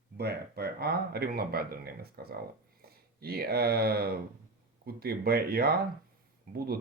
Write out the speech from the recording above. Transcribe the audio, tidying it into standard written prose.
БПА рівнобедрений, ми сказали. І кути Б і А будуть.